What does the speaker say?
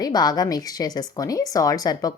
బాగా మిక్స్ చేసేసుకొని సాల్ట్ సరిపో.